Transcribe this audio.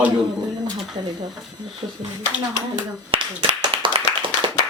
জোর করে। হাততালি দাও, খুশি হবে। হাততালি দাও।